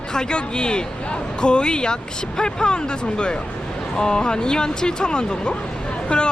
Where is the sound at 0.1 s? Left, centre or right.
Left.